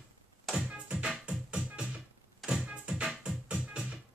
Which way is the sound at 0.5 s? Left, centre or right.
Centre.